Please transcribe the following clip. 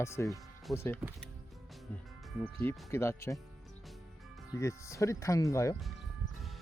났어요. 보세요. 예, 이렇게 이쁘게 났죠. 이게 서리탕인가요?